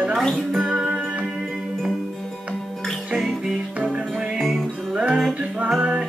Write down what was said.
Of night, take these broken wings and learn to fly.